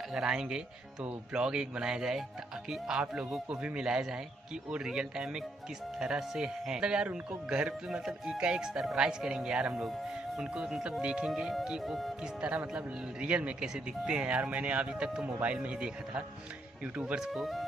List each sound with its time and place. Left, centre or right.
0.1 s speech: centre